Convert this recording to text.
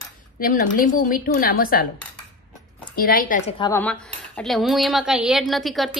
એમને લીંબુ, મીઠું ને આ મસાલો, એ રાયતા છે ખાવામાં. એટલે હું એમાં કાંઈ એડ નથી કરતી.